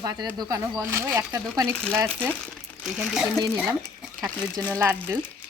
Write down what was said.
বাজারের দোকানও বন্ধ, একটা দোকানই খোলা আছে, এখান থেকে নিয়ে নিলাম ঠাকুরের জন্য লাড্ডু।